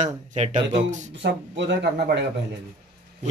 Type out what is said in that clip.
Setup box. सब उधर करना पड़ेगा पहले भी।